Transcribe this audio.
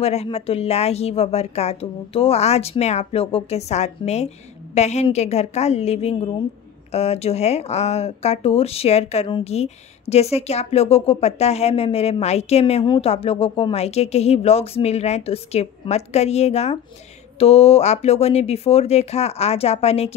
वरहमतुल्लाहि वबरकातुहू। तो आज मैं आप लोगों के साथ में बहन के घर का लिविंग रूम जो है का टूर शेयर करूंगी। जैसे कि आप लोगों को पता है मैं मेरे मायके में हूं, तो आप लोगों को मायके के ही व्लॉग्स मिल रहे हैं, तो स्किप मत करिएगा। तो आप लोगों ने बिफ़ोर देखा, आज आप आने की।